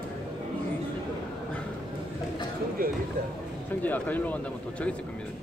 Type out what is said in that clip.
성재 어디 있다? 성재 아까 일로 간다면 도착했을 겁니다.